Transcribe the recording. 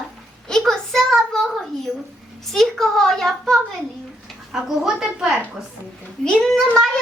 І косила ворогів, всіх, кого я повелів. А кого тепер косити? Він не має.